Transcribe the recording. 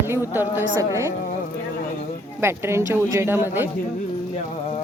खाली उतरतोय सगळे बॅटऱ्यांच्या उजेडामध्ये.